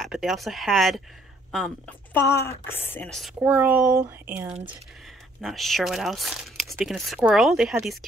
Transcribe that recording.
But they also had a fox and a squirrel and not sure what else. Speaking of squirrel, they had these